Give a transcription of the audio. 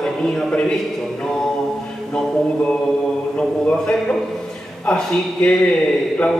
Tenía previsto no pudo hacerlo, así que Claudio.